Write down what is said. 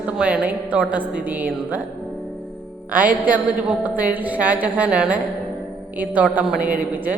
ാണ് ഈ തോട്ടം സ്ഥിതി ചെയ്യുന്നത്. 1637 ഷാജഹാനാണ് ഈ തോട്ടം പണി കഴിപ്പിച്ചത്.